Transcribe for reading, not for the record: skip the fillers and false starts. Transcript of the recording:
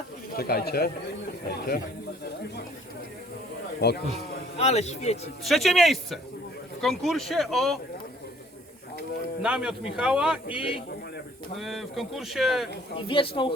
Czekajcie. Czekajcie. Okej. Ale świeci. Trzecie miejsce w konkursie o namiot Michała i w konkursie I wieczną.